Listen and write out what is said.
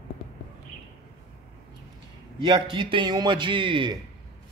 E aqui tem uma de...